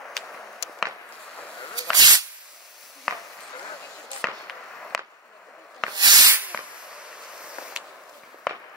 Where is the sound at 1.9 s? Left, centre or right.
Right.